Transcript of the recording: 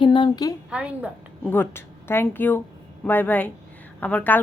নাম কি? Hummingbird. Good, thank you, bye bye. আবার কাল।